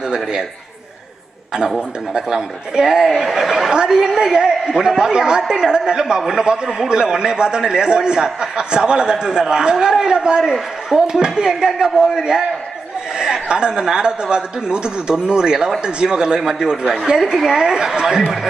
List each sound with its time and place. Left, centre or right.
0.1 s a man's voice: centre
2.1 s a man's voice: centre